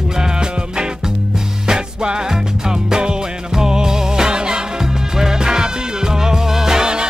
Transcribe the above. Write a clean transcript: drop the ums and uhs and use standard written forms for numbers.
Out of me. That's why I'm going home where I belong.